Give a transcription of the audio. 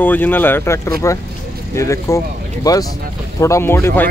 Original है tractor पे, ये देखो, बस थोड़ा मॉडिफाई।